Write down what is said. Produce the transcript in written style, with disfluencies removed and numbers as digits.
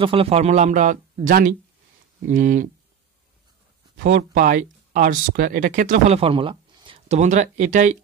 ক্ষেত্রফলের ফর্মুলা আমরা জানি 4 পাই আর স্কোয়ার, এটা ক্ষেত্রফলের ফর্মুলা। তো বন্ধুরা, এটাই।